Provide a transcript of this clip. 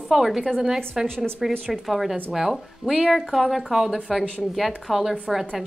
Forward, because the next function is pretty straightforward as well. We are gonna call the function getColor for a